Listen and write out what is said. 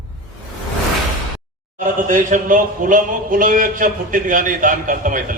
భారతదేశంలో కులము కుల వివక్ష పుట్టింది కానీ దానికి అర్థమైతలేదు.